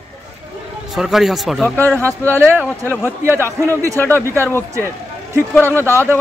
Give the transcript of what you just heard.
সরকারি হাসপাতাল। সরকারি হাসপাতালে আমার ছেলে ভর্তি আছে। এখন অবধি ছেলেটা বিকার ভুগছে, ঠিক করে এখনো দাঁড়াতে।